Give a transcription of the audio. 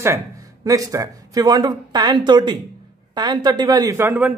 Next, if you want to tan 30 value, if you want to